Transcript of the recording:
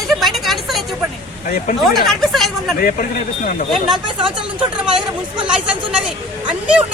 బయట కనిపిస్తలేదు చెప్పండి. అది ఎప్పటి నుంచి హోటల్ కనిపిస్తలేదు మమ్మల్ని. మీరు ఎప్పటి నుంచి నేర్పిస్తున్నారండి? మేము 40 సంవత్సరాల నుంచి ఉంటున్నాం. మా దగ్గర మున్సిపల్ లైసెన్స్ ఉన్నది, అన్ని ఉన్నాయి.